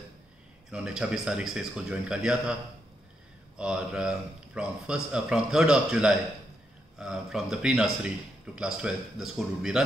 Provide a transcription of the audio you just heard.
इन्होंने 26 तारीख से स्कूल ज्वाइन कर लिया था और from 3rd of July, from the pre nursery to class 12 the school would be run.